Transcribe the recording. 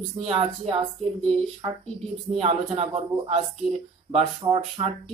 নিয়ে আছি। আজকের যে 60টি টিপস নিয়ে আলোচনা করব আজকের বা শর্ট 60টি।